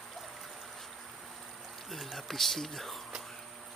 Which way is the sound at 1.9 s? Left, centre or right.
Centre.